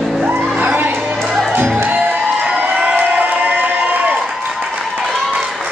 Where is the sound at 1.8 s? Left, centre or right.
Right.